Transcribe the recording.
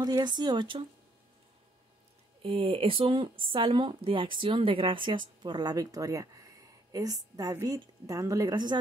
18 es un salmo de acción de gracias por la victoria. Es David dándole gracias a